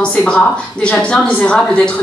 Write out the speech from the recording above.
Ses bras, déjà bien misérable d'être.